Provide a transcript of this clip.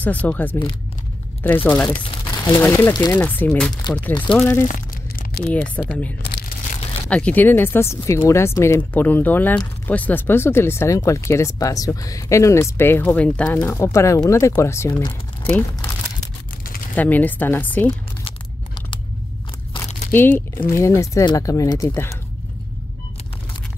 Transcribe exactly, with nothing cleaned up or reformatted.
Esas hojas, miren, tres dólares. Al igual que la tienen así, miren, por tres dólares. Y esta también. Aquí tienen estas figuras, miren, por un dólar. Pues las puedes utilizar en cualquier espacio, en un espejo, ventana o para alguna decoración, miren, ¿sí? También están así. Y miren este de la camionetita.